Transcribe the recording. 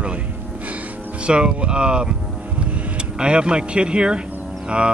Really. So I have my kit here.